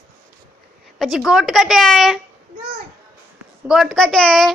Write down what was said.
પછી ગોટ कते आहे? गोट कते आहे?